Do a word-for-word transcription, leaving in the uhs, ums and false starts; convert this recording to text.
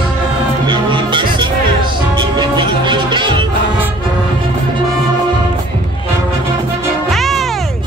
Hey!